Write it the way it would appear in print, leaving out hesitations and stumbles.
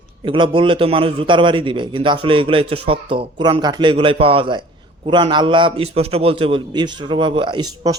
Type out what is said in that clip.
এগুলো বললে তো মানুষ জুতার বাড়ি দিবে, কিন্তু আসলে এগুলো হচ্ছে সত্য। কোরআন ঘাটলে এগুলাই পাওয়া যায়। কোরআন আল্লাহ স্পষ্ট বলছে, স্পষ্টভাবে।